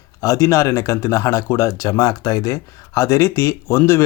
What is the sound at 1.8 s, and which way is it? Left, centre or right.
Speech, left.